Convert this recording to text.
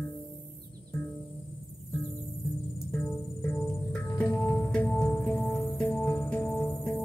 (no speech)